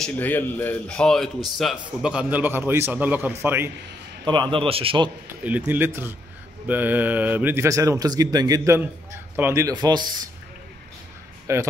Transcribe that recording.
اللي هي الحائط والسقف والبكر. عندنا البكر الرئيسي وعندنا البكر الفرعي. طبعا عندنا الرشاشات ال 2 لتر بندي فيها سعر ممتاز جدا جدا. طبعا دي الاقفاص.